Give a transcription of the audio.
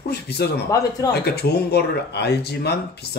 포르쉐 비싸잖아. 마음에 들어. 그러니까 좋은 거를 알지만 비싼.